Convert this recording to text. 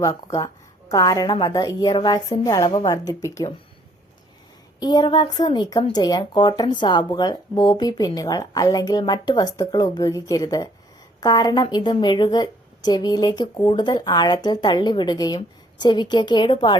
ഒഴിവാക്കുക, കാരണം അത് ഇയർവാക്സിന്റെ അളവ് വർദ്ധിപ്പിക്കും. ഇയർവാക്സ് നീക്കം ചെയ്യാൻ കോട്ടൺ സ്വാബുകൾ, ബോബി പിന്നുകൾ അല്ലെങ്കിൽ മറ്റു വസ്തുക്കൾ ഉപയോഗിക്കരുത്, കാരണം ഇത് മെഴുക് ചെവിയിലേക്ക് കൂടുതൽ ആഴത്തിൽ തള്ളിവിടുകയും ചെവിക്ക് കേടുപാടുകൾ.